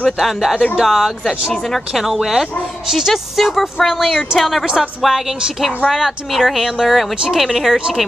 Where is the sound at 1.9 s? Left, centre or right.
Centre.